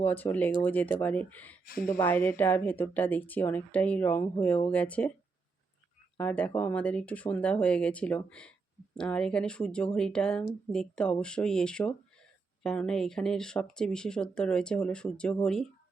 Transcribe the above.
বছর লেগেও যেতে পারে। কিন্তু বাইরেটা আর ভেতরটা দেখছি অনেকটাই রং হয়েও গেছে। আর দেখো আমাদের একটু সন্ধ্যা হয়ে গেছিলো। আর এখানে সূর্য ঘড়িটা দেখতে অবশ্যই এসো, কেননা এখানের সবচেয়ে বিশেষত্ব রয়েছে হলো সূর্য ঘড়ি।